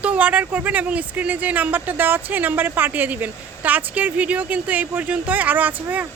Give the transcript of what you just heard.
তো অর্ডার করবেন এবং স্ক্রিনে যে নাম্বারটা দেওয়া আছে এই নাম্বারে পাঠিয়ে দিবেন। তো আজকের ভিডিও কিন্তু এই পর্যন্তই। আরও আছে ভাইয়া?